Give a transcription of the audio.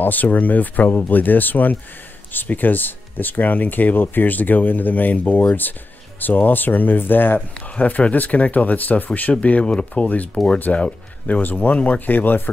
Also remove probably this one, just because this grounding cable appears to go into the main boards. So I'll also remove that. After I disconnect all that stuff, we should be able to pull these boards out. There was one more cable I forgot.